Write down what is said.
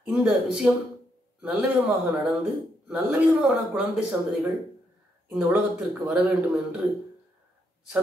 இந்த விஷயம் நல்ல விதமாக நடந்து நல்ல விதமான குழந்தை சந்ததிகள் இந்த உலகத்திற்கு வர வேண்டும் என்று.